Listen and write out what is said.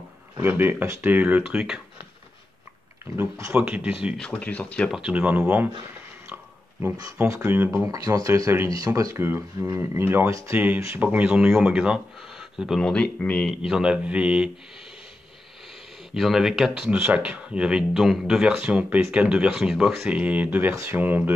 Regardez, achetez le truc. Donc je crois qu'il est sorti à partir du 20 novembre. Donc je pense qu'il y en a pas beaucoup qui sont intéressés à l'édition parce que il en restait, je sais pas combien ils en ont eu au magasin, je n'ai pas demandé, mais ils en avaient 4 de chaque. Il y avait donc deux versions PS4, deux versions Xbox et deux versions de